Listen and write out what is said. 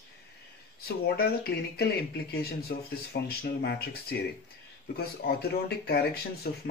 So what are the clinical implications of this functional matrix theory? Because orthodontic corrections of